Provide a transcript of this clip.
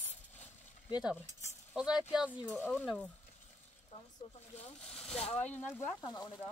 بیا تا بره. اوزای پیازی و او نبو. لا، اوه اینو نرگو، تا اونه.